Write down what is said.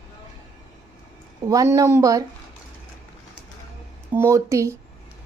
1 number Moti.